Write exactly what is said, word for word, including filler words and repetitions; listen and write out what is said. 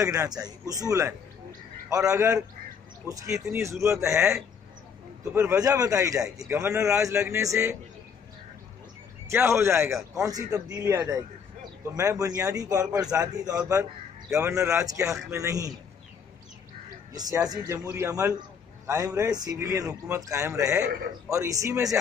लगना चाहिए उसूलन। और अगर उसकी इतनी ज़रूरत है तो फिर वजह बताई जाए कि गवर्नर राज लगने से क्या हो जाएगा, कौन सी तब्दीली आ जाएगी। तो मैं बुनियादी तौर पर, ज़ाती तौर पर गवर्नर राज के हक़ में नहीं हूँ। ये सियासी जमहूरी अमल कायम रहे, सिविलियन हुकूमत कायम रहे और इसी में से।